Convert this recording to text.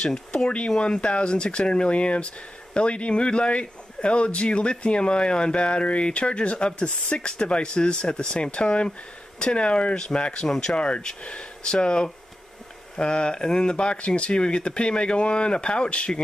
41,600 milliamps, LED mood light, LG lithium ion battery, charges up to 6 devices at the same time, 10 hours maximum charge. So, and in the box you can see we get the PMega 1, a pouch. You can